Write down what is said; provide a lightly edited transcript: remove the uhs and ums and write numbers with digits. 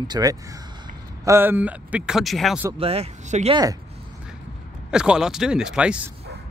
To it. Big country house up there. So yeah, there's quite a lot to do in this place.